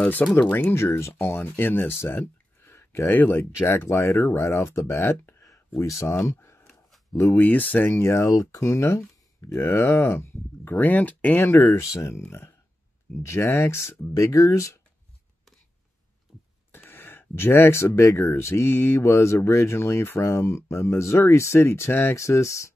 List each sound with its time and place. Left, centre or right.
0.0 s speech: left
0.7 s speech: left
2.1 s a sound: left
3.1 s speech: left
3.6 s speech: left
4.4 s speech: left
6.4 s a sound: left
7.3 s speech: left
8.0 s speech: left
8.3 s speech: left
14.1 s speech: left
16.7 s speech: left